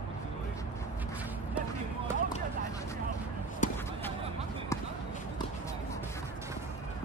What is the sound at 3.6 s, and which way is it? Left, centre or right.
Basketball bounce, centre.